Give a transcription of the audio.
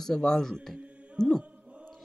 Să vă ajute. Nu.